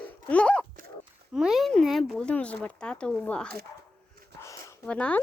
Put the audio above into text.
Ну, ми не будемо звертати уваги. Вона.